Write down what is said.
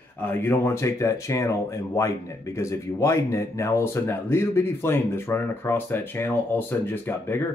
You don't want to take that channel and widen it, because if you widen it, now all of a sudden that little bitty flame that's running across that channel all of a sudden just got bigger.